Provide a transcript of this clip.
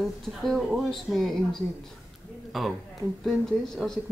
Te veel oorsmeer in zit. Oh. Het punt is, als ik